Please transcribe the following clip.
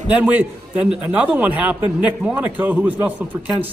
Then another one happened. Nick Monaco, who was wrestling for Kent.